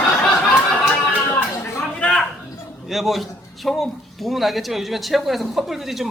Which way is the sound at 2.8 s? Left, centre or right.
Centre.